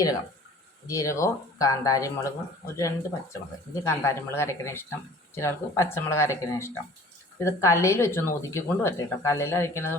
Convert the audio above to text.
ജീരകവും കാന്താരി മുളകും ഒരു 2 പച്ചമുളക്. എനിക്ക് കാന്താരി മുളക് അരയ്ക്കണ ഇഷ്ടം, ചിലർക്ക് പച്ചമുളക് അരയ്ക്കണ ഇഷ്ടം. ഇത് കല്ലിൽ വെച്ചൊന്ന് ഒതുക്കിക്കൊണ്ട് പറ്റും കേട്ടോ. കല്ലിൽ അരയ്ക്കണത്.